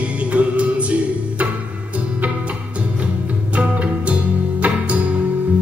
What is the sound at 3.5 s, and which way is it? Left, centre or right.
Music, right.